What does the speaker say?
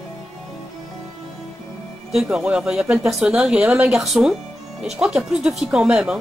D'accord, ouais, enfin, il y a plein de personnages, il y a même un garçon. Mais je crois qu'il y a plus de filles quand même, hein.